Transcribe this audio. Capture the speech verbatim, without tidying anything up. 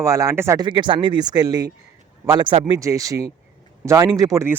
అవ్వాలా అంటే సర్టిఫికేట్స్ అన్నీ తీసుకెళ్ళి వాళ్ళకి సబ్మిట్ చేసి జాయినింగ్ రిపోర్ట్.